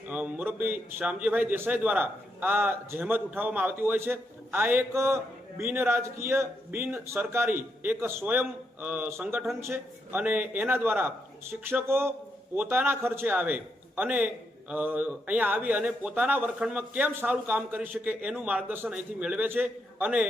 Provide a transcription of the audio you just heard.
મુરબ્બી શ્યામજીભાઈ દેસાઈ દ્વારા આ જહેમત ઉઠાવવામાં આવતી હોય છે. આ એક બિન રાજકીય, બિન સરકારી એક સ્વયં સંગઠન છે અને એના દ્વારા શિક્ષકો પોતાના ખર્ચે આવે અને અહીંયા આવી અને પોતાના વર્ગખંડમાં કેમ સારું કામ કરી શકે એનું માર્ગદર્શન અહીંથી મેળવે છે અને.